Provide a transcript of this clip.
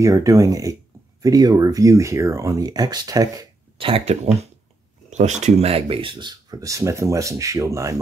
We are doing a video review here on the XTEK Tactical plus 2 mag bases for the Smith & Wesson Shield 9mm.